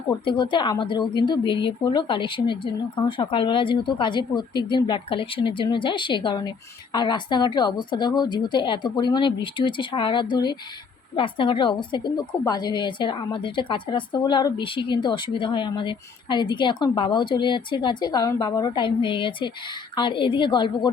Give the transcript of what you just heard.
করতে করতে আমাদেরও কিন্তু বেরিয়ে পড়লো কালেকশনের জন্য, কারণ সকালবেলা যেহেতু কাজে প্রত্যেক দিন ব্লাড কালেকশনের জন্য যায় সে কারণে। আর রাস্তাঘাটের অবস্থা দেখো, যেহেতু এত পরিমাণে বৃষ্টি হচ্ছে সারা রাত ধরে, রাস্তাঘাটের অবস্থা কিন্তু খুব বাজে হয়ে গেছে। আর আমাদের এটা কাঁচা রাস্তা বলে আরও বেশি কিন্তু অসুবিধা হয় আমাদের। আর এদিকে এখন বাবাও চলে যাচ্ছে কাজে, কারণ বাবারও টাইম হয়ে গেছে। আর এদিকে গল্প।